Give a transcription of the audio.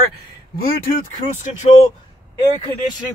Bluetooth cruise control, air conditioning.